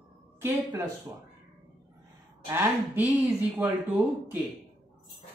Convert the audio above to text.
K plus 1 and b is equal to k.